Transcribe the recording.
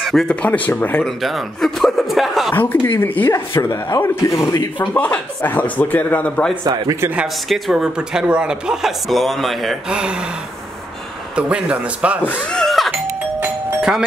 We have to punish him, right? Put him down. Put him down. How can you even eat after that? I wouldn't be able to eat for months. Alex, look at it on the bright side. We can have skits where we pretend we're on a bus. Blow on my hair. The wind on this bus. Come